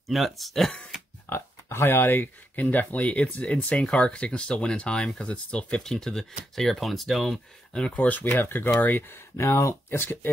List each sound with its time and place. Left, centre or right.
0.1 s speech: centre
1.3 s speech: left; by 7.3 s centre
7.7 s speech: centre
9.4 s speech: left